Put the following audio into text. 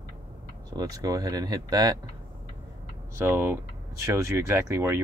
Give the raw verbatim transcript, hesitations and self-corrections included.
So let's go ahead and hit that. So it shows you exactly where you